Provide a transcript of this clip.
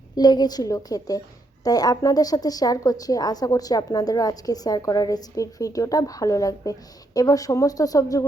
লেগেছিল খেতে, তাই আপনাদের সাথে শেয়ার করছি। আশা করছি আপনাদেরও আজকে শেয়ার করা রেসিপির ভিডিওটা ভালো লাগবে। এবার সমস্ত সবজিগুলো।